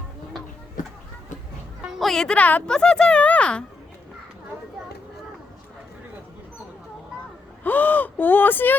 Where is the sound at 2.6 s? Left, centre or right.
Centre.